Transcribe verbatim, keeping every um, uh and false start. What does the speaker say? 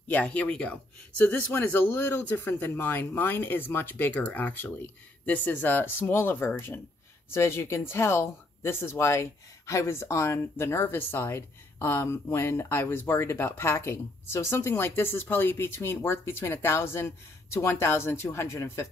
Yeah, here we go. So this one is a little different than mine. Mine is much bigger, actually. This is a smaller version. So as you can tell, this is why I was on the nervous side um, when I was worried about packing. So something like this is probably between worth between a thousand to one thousand two hundred fifty.